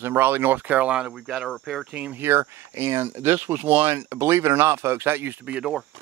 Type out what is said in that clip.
In Raleigh, North Carolina, we've got our repair team here, and this was one, believe it or not, folks, that used to be a door.